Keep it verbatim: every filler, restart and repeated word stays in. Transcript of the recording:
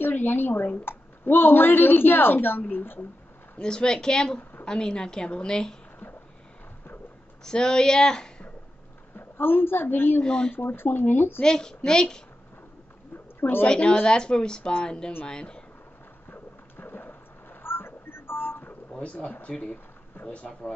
Showed it anyway. Whoa, where did he go? Domination. This way, Campbell. I mean, not Campbell, Nick. So, yeah. How long's that video going for? twenty minutes? Nick, Nick. Oh, wait, twenty seconds? No, that's where we spawned. Never mind. Well, it's not too deep. At least not for